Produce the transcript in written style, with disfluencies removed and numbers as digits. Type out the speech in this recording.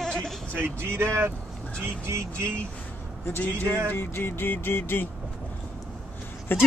G, say G Dad, G G G G G G G G G G.